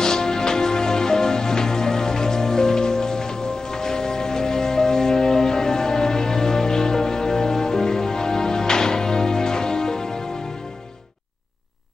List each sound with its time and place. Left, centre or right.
0.0 s music: left